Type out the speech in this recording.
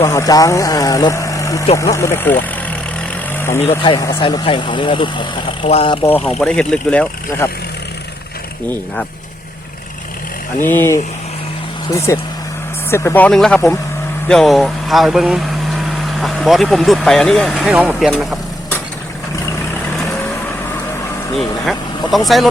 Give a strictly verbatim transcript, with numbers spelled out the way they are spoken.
เขาจ้างอ่ารถจกเนาะรถแมคโคร เขามีรถไถเขาก็ใช้รถไถของเขานี่แหละดุดเอานะครับเพราะว่าบอเขาบ่ได้เห็ดลึกอยู่แล้วนะครับ นี่นะครับ อันนี้ เพิ่งเสร็จเสร็จไปบอหนึ่งแล้วครับผมเดี๋ยวพาไปเบิ้ง อ่ะบอที่ผมดุดไปอันนี้ให้น้องมาเปลี่ยนนะครับ นี่นะฮะก็ต้องใช้รถ